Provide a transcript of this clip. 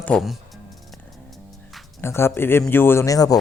ผม นะครับ MMU ตรงนี้ครับผม